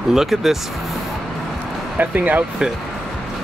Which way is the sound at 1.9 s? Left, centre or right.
Right.